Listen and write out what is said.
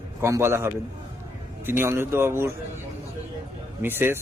কম বলা হবেন। তিনি অনিরুদ্ধবাবুর মিসেস।